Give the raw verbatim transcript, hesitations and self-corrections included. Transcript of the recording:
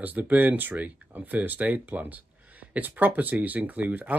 As the burn tree and first aid plant. Its properties include.